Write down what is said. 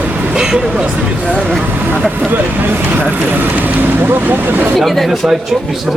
Sen bize sahip çık, biz size.